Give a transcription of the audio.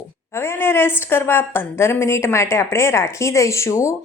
હવે આને રેસ્ટ કરવા 15 મિનિટ માટે આપણે રાખી દઈશું.